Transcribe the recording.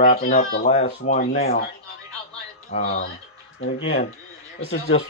Wrapping up the last one now. And again, this is just